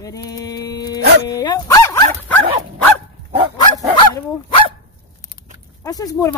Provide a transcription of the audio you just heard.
Ready, go. Oh, this is terrible. This is more of